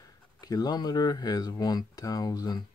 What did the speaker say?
Kilometer has 1,000.